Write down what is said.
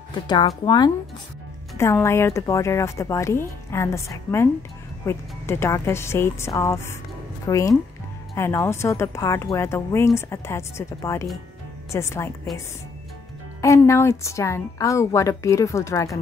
the dark ones. Then layer the border of the body and the segment with the darkest shades of green, and also the part where the wings attach to the body, just like this. And now it's done. Oh, what a beautiful dragon.